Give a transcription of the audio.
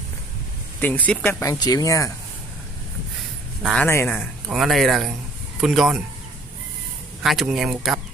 Tiền ship các bạn chịu nha. Là ở đây nè, còn ở đây là full gold, 20.000 một cặp.